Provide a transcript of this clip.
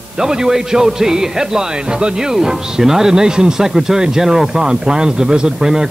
WHOT headlines the news. United Nations Secretary General Thant plans to visit Premier